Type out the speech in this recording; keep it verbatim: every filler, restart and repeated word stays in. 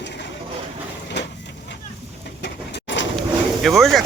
हे बघू शकता.